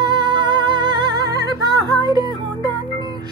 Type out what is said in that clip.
Heide und.